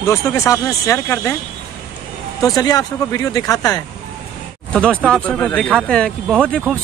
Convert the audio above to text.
दोस्तों के साथ में शेयर कर दें। तो चलिए आप सबको वीडियो दिखाता है। तो दोस्तों आप सबको दिखाते हैं कि बहुत ही खूबसूरत।